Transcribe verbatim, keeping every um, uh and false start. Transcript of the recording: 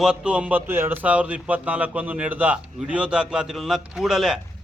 ಮೂವತ್ತು ಒಂಬತ್ತು ಎರಡು ಸಾವಿರದ ಇಪ್ಪತ್ನಾಲ್ಕರಂದು ನಡೆದ ವಿಡಿಯೋ ದಾಖಲಾತಿಗಳನ್ನ ಕೂಡಲೇ.